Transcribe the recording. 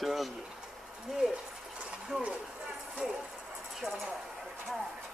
یک، دو، سه، چهار، پنج.